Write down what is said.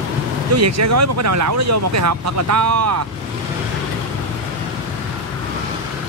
Chú Việt sẽ gói một cái nồi lẩu đó vô một cái hộp thật là to.